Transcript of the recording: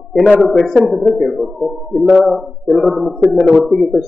ಏನಾದರೂ ಕ್ವೆಶನ್ಸ್ ಇದ್ರೆ ಕೇಳ್ಬೋದು ಸರ್, ಇಲ್ಲ ಎಲ್ಲರದ್ದು ಮುಗಿಸಿದ ಮೇಲೆ ಒಟ್ಟಿಗೆ.